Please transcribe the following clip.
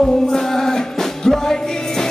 My great.